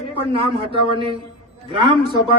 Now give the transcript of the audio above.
પણ નામ હટાવવાની ગ્રામ સભા.